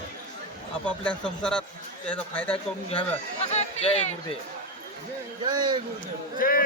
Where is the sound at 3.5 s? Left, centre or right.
Left.